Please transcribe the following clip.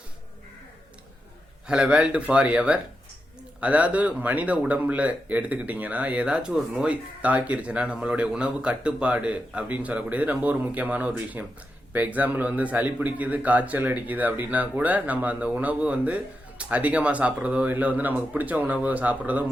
Hello world for ever. அதாவது மனித உடம்புல எடுத்துக்கிட்டிங்கன்னா ஏதாச்சும் ஒரு நோய் தாக்கிருச்சுன்னா நம்மளுடைய உணவு கட்டுப்பாடு அப்படின்னு சொல்லக்கூடியது ரொம்ப ஒரு முக்கியமான ஒரு விஷயம். இப்போ எக்ஸாம்பிள் வந்து சளி பிடிக்குது, காய்ச்சல் அடிக்குது அப்படின்னா கூட நம்ம அந்த உணவு வந்து அதிகமாக சாப்பிட்றதோ இல்லை வந்து நமக்கு பிடிச்ச உணவு சாப்பிட்றதோ.